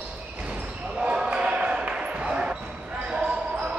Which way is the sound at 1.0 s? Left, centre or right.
Centre.